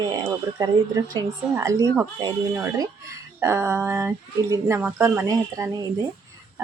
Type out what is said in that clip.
ಒಬ್ಬರು ಕರೆದಿದ್ರು ಫ್ರೆಂಡ್ಸ್, ಅಲ್ಲಿ ಹೋಗ್ತಾ ಇದ್ವಿ ನೋಡ್ರಿ. ಇಲ್ಲಿ ನಮ್ಮ ಅಕ್ಕವ್ರ ಮನೆ ಹತ್ರನೇ ಇದೆ.